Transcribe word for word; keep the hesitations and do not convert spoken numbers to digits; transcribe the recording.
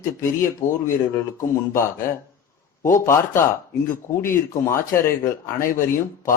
பெரிய போர் வீரர்களுக்கும் முன்பாக, ஓ பார்த்தா, இங்கு கூடியிருக்கும் ஆச்சாரியர்கள் அனைவரையும்.